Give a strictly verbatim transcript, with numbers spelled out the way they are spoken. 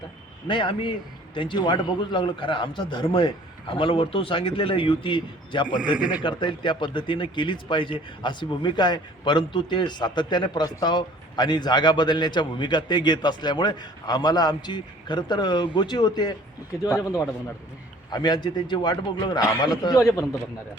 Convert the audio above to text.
नाही, आम्ही त्यांची वाट बघूच लागलो, कारण आमचा धर्म आहे. आम्हाला वरतून सांगितलेलं आहे, युती ज्या पद्धतीने करता येईल त्या पद्धतीने केलीच पाहिजे अशी भूमिका आहे. परंतु ते सातत्याने प्रस्ताव आणि जागा बदलण्याच्या भूमिका ते घेत असल्यामुळे आम्हाला आमची खरं तर अ, गोची होते. किती वाजेपर्यंत वाट बघणार तुम्ही? आम्ही आमची त्यांची वाट बघलो, आम्हाला तर किती वाजेपर्यंत बघणार आहे?